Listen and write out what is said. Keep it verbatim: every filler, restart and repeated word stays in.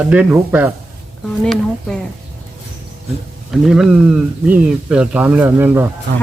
เด่นหกแปด เออเน้นหกแปด อันนี้มันมีแปดสามแล้วแม่นบ่